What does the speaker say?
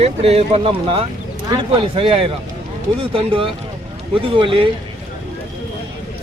இப்படி பண்ணோம்னா இடுப்பு வலி சரியாயிடும். முதுகு தண்டு, முதுகு வலி.